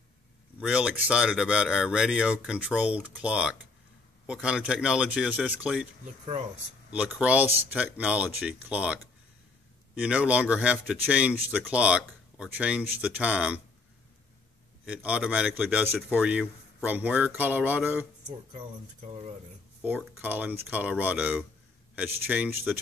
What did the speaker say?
Real excited about our radio-controlled clock. What kind of technology is this, Clete? Lacrosse. Lacrosse technology clock. You no longer have to change the clock or change the time. It automatically does it for you. From where, Colorado? Fort Collins, Colorado. Fort Collins, Colorado has changed the